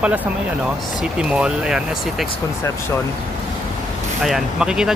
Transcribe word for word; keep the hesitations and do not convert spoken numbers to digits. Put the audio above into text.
Pala sa may ano, City Mall, ayan, S C Tex Concepcion. Ayan, makikita.